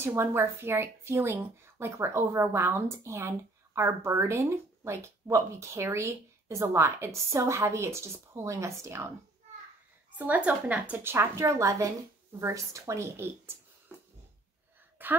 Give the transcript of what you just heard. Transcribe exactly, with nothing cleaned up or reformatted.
To when we're fear- feeling like we're overwhelmed and our burden, like what we carry, is a lot. It's so heavy, it's just pulling us down. So let's open up to chapter eleven, verse twenty-eight. Come.